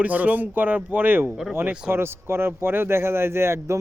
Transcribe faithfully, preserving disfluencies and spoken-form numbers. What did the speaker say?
পরিশ্রম করার পরেও, অনেক খরচ করার পরেও দেখা যায় যে একদম।